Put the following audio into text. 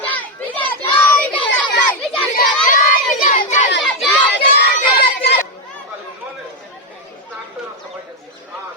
বিচার চাই, বিচার চাই, বিচার চাই, বিচার চাই, বিচার চাই।